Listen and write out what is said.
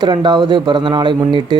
2வது பிறந்தநாளை முன்னிட்டு.